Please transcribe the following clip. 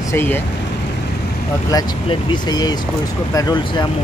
सही है और क्लच प्लेट भी सही है। इसको पेट्रोल से हम।